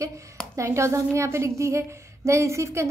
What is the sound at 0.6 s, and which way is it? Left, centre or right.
A woman's voice, right.